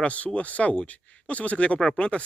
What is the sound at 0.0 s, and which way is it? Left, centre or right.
Speech, left.